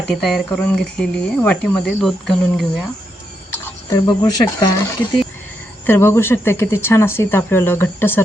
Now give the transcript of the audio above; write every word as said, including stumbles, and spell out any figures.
वाटी तयार करून घेतलेली आहे. वाटीमध्ये दूध घालून घेऊया. तर बघू शकता किती तर बघू शकता किती छान असं इथं आपल्याला घट्टसर.